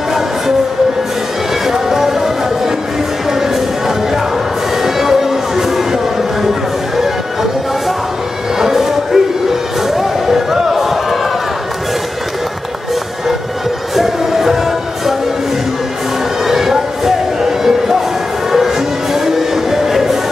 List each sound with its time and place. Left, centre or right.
1.7 s music: centre
4.8 s music: centre
8.5 s vehicle: centre
9.8 s a sound: centre
13.9 s music: centre
16.4 s music: centre
19.1 s music: centre